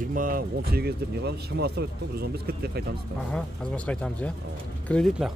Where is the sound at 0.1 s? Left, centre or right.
Right.